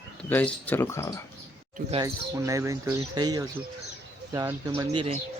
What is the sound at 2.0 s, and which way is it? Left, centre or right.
Speech, centre.